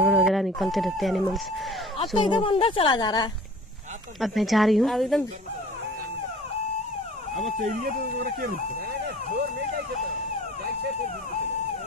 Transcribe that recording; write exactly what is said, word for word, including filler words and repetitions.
वगैरह निकलते रहते हैं एनिमल्स। अब तो एकदम अंदर चला जा रहा है। अब मैं जा रही हूँ। अब एकदम। अब चलिए तो।